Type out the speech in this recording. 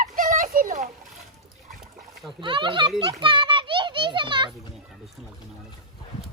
ছিল। কাকিলা তো দাঁড়িয়ে দিচ্ছি। বেশি লাগবে না আমাদের।